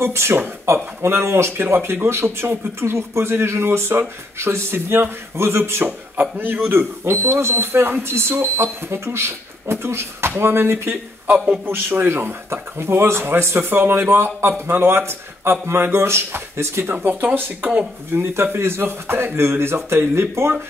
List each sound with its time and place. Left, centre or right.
0.0 s speech: right
1.6 s speech: right
6.3 s speech: right
6.7 s speech: right
11.3 s a man's voice: centre
11.6 s speech: right
16.9 s speech: right
18.3 s speech: right